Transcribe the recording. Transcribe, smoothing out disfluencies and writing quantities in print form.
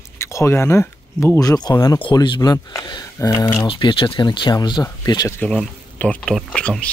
Qolgani bu уже qolgani qo'lingiz bilan hozir perchatkani kiyamizda, perchatka bilan tortib tortib chiqamiz.